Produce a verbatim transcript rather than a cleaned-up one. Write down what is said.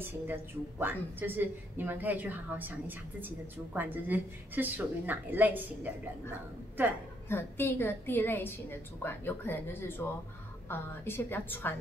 型的主管，嗯就是你们可以去好好想一想，自己的主管就是是属于哪一类型的人呢？对，那第一个第一类型的主管，有可能就是说，呃，一些比较传。